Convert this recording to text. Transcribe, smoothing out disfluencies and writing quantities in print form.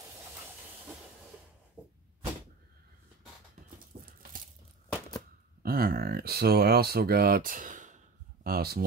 Alright, so I also got some